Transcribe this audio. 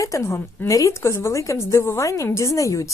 Маркетингом, нерідко з великим здивуванням дізнаються.